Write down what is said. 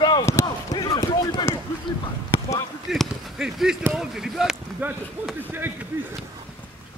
Ej, vi ste ovdje, ребята, после стенки, быстро.